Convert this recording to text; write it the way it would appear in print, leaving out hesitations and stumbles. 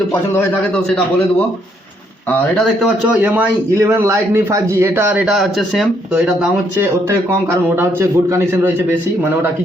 পছন্দ হয়ে থাকে তো সেটা বলে দেবো। আর এটা দেখতে পাচ্ছ MI 11 Lite 5G, এটা আর এটা হচ্ছে সেম। তো এটার দাম হচ্ছে ওর থেকে কম, কারণ ওটা হচ্ছে গুড কানেকশন রয়েছে বেশি, মানে ওটা।